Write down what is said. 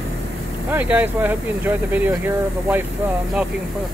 Alright guys, well I hope you enjoyed the video here of the wife milking for the